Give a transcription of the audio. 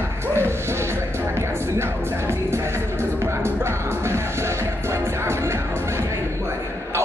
I got to know, tattoos, 'cause I rock, rock. Half black, half white diamond now. Gang of money.